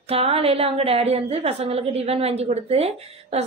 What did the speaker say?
காலையில் அவங்க டேடி வந்து பசங்களுக்கு டிஃபன் வாங்கி கொடுத்து.